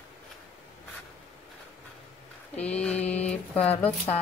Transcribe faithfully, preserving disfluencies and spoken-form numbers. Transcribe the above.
Dibalut.